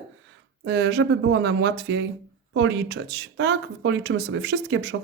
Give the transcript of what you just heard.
żeby było nam łatwiej policzyć. Tak? Policzymy sobie wszystkie przy